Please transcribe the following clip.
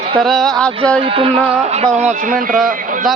तर आज इथून बाळूमामाची मेंढरं.